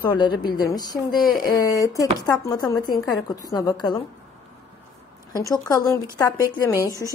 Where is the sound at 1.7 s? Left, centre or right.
Centre.